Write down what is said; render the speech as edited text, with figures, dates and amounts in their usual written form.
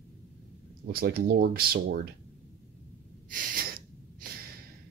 Looks like Lorg Sword.